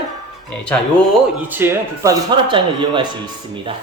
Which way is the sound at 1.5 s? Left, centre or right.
Centre.